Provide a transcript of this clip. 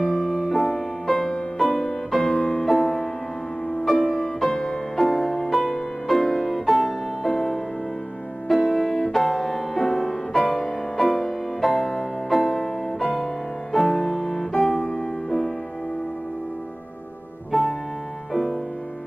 (no speech)